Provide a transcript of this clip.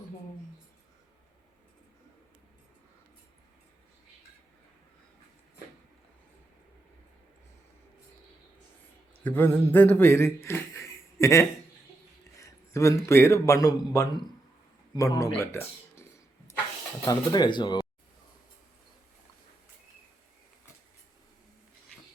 ഇപ്പൊ എന്താ എന്റെ പേര്? ഇപ്പൊ എന്ത് പേര്? ബണ്ണ് ഓംലെറ്റാ. തണുത്തിട്ട് കഴിച്ചു നോക്കാം.